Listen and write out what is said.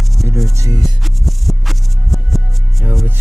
In her teeth. Now it's